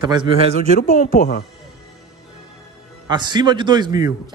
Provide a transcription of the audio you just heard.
Mas R$1.000 é um dinheiro bom, porra. Acima de 2.000.